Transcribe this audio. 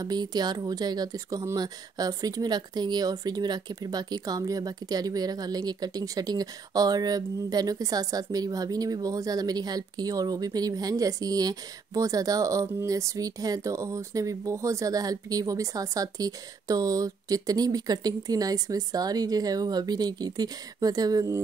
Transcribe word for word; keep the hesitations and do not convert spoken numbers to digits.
अभी तैयार हो जाएगा तो इसको हम फ्रिज में रख देंगे और फ्रिज में रख के फिर बाकी काम जो है, बाकी तैयारी वगैरह कर लेंगे, कटिंग शटिंग। और बहनों के साथ साथ मेरी भाभी ने भी बहुत ज़्यादा मेरी हेल्प की और वो भी मेरी बहन जैसी ही हैं, बहुत ज़्यादा स्वीट हैं, तो उसने भी बहुत ज़्यादा हेल्प की, वो भी साथ साथ थी। तो जितनी भी कटिंग थी ना इसमें सारी जो है वो भाभी ने की थी, मतलब।